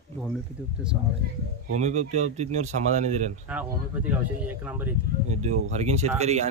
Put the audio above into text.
Homeopathy ಉಪಚಾರ ಸಮಾಧಾನ. Homeopathy ಬಾಬ್ತಿತ್ ನೀವು ಸಮಾಧಾನ ಇದೀರೇನು? ಹಾಂ, ಹೋಮಿಯೋಪತಿಗೆ ಔಷಧಿ ಏಕ್ ನಂಬರ್ ಐತಿ. ಇದು ಹೊರಗಿನ ಶೇತ್ಕರಿಗೆ.